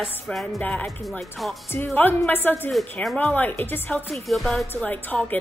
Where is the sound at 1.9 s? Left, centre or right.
Left.